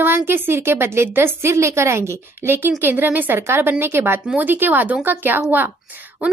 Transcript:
जवान के सिर के बदले 10 सिर लेकर आएंगे। लेकिन केंद्र में सरकार बनने के बाद मोदी के वादों का क्या हुआ?